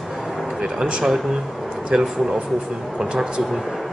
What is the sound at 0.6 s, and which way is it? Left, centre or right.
Speech, right.